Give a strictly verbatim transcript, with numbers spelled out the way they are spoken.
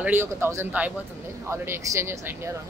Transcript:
Already ఒక thousand అయిపోతుంది already exchange చేసా ఇండియాలో.